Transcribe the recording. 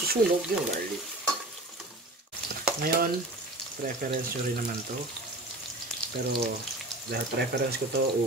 Susunog yung garlic. Ngayon, preference nyo rin naman to. Pero dahil preference ko to,